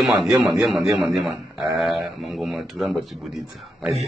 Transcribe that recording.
Man, yeah man, yeah man, yeah man, yeah man. Ah, mangoma tikuramba tichibuditsa.